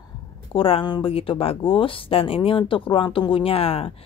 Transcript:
kurang begitu bagus. Dan ini untuk ruang tunggunya.